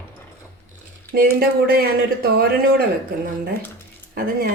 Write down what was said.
ഇനി ഇതിന്റെ കൂടെ ഞാനൊരു തോരനൂടെ വെക്കുന്നുണ്ട്. അത് ഞാൻ